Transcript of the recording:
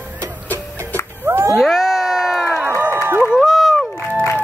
Yeah! Woohoo!